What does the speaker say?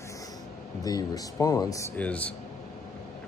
The response is